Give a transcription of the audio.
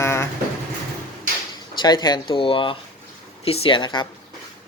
ใช้แทนตัว ที่เสียนะครับ